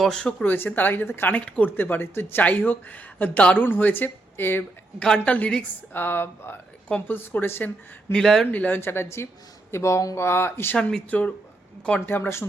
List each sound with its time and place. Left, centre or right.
0.0 s a woman's voice: centre
0.4 s speech: left
1.5 s a woman's voice: centre
1.7 s speech: left
4.9 s a woman's voice: centre
5.9 s speech: left
8.1 s a woman's voice: centre
8.5 s speech: left
8.8 s speech: left
10.2 s speech: left
11.1 s speech: left